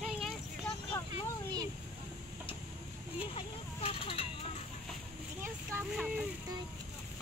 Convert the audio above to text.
ខ្ញុំស្គាល់គ្រាប់មូលនេះនេះខ្ញុំស្គាល់គ្រាប់ខ្ញុំស្គាល់គ្រាប់បន្តិច។